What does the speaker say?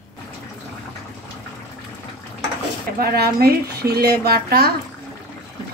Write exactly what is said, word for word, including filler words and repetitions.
এবার আমি শিলে বাটা।